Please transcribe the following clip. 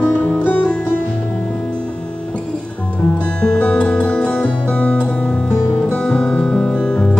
(no speech)